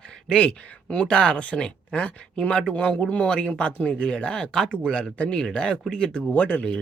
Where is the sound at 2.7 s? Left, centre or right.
Left.